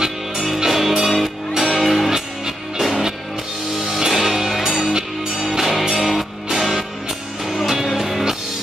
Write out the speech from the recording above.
(no speech)